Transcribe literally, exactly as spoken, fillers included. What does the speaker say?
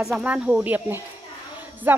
Dòng lan hồ điệp này. Dòng.